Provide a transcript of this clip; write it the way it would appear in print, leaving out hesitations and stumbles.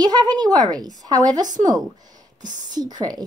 You have any worries, however small, the secret